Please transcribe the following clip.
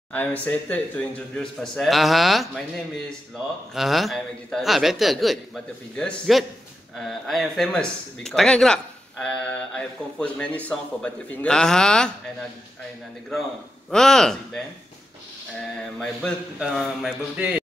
I'm excited to introduce myself. My name is Lok. I'm a guitarist Ah, better, good. Butterfingers. Good. I am famous because Tangan gerak. I have composed many songs for Butterfingers and underground music band. And my birthday.